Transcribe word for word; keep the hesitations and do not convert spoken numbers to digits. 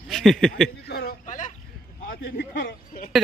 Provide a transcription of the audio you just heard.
आते नहीं करो, आते नहीं करो।